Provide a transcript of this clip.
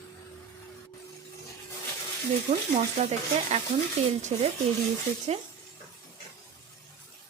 দেখুন, মশলা থেকে এখন তেল ছেড়ে বেরিয়ে এসেছে।